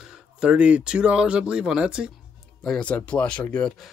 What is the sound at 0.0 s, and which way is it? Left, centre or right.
Speech, centre.